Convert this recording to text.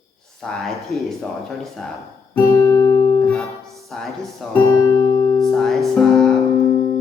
สายที่ 2 ช่องที่ 3 นะครับ สายที่ 2 สาย 3